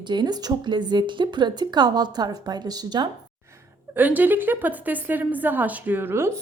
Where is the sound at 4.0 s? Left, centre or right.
Right.